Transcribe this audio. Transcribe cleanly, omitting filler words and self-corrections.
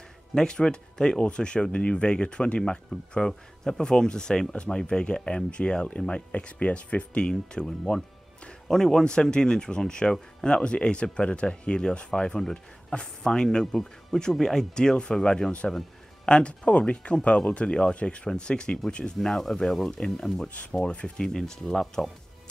Next to it, they also showed the new Vega 20 MacBook Pro that performs the same as my Vega MGL in my XPS 15 2-in-1. Only one 17-inch was on show, and that was the Acer Predator Helios 500, a fine notebook which will be ideal for Radeon 7, and probably comparable to the RTX 2060, which is now available in a much smaller 15-inch laptop.